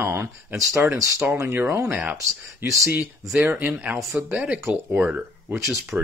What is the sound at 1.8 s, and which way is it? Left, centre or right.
Speech, right.